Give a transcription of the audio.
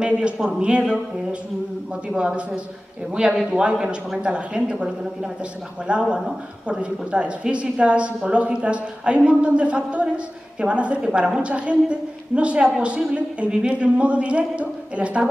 Medios, por miedo, que es un motivo a veces muy habitual que nos comenta la gente por el que no quiere meterse bajo el agua, ¿no? Por dificultades físicas, psicológicas. Hay un montón de factores que van a hacer que para mucha gente no sea posible el vivir de un modo directo, el estar